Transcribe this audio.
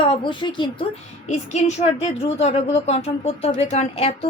অবশ্যই কিন্তু স্ক্রিনশট দিয়ে দ্রুত অর্ডারগুলো কনফার্ম করতে হবে, কারণ এত